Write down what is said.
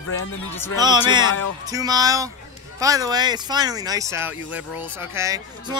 Brandon, he just ran the 2 mile. 2 mile. By the way, it's finally nice out, you liberals, okay?